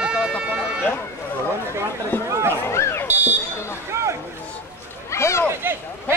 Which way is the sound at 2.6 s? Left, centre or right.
Left.